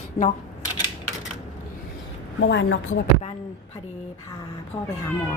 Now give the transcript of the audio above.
น็อก เมื่อวานน็อกเพราะว่าไปบ้านพอดีพาพ่อไปหาหมอ